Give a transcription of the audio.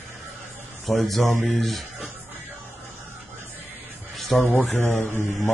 Played zombies. Started working on